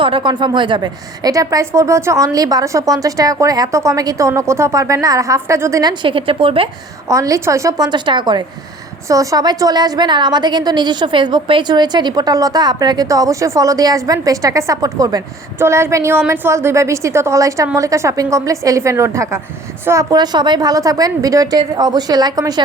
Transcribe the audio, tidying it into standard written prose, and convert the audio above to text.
Order confirm হয়ে যাবে। এটার প্রাইস পড়বে হচ্ছে অনলি 1250 টাকা করে। এত কমে কিন্তু অন্য কোথাও পারবেন না। আর হাফটা যদি নেন, সেক্ষেত্রে পড়বে অনলি 650 টাকা করে। সো সবাই চলে আসবেন। আর আমাদের কিন্তু নিজস্ব ফেসবুক পেজ রয়েছে রিপোর্টার লতা, আপনারা কিন্তু অবশ্যই ফলো দিয়ে আসবেন, পেজটাকে সাপোর্ট করবেন। চলে আসবেন new women's world, 2/20 তৃতীয় তলা, eastern Mallika shopping complex, elephant road, Dhaka. So আপুরা সবাই ভালো থাকবেন। ভিডিওটি অবশ্যই like, comment, share.